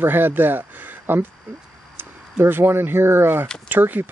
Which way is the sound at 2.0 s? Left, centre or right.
Right.